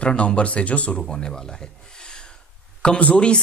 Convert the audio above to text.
नवंबर से जो शुरू होने वाला है। कमजोरी।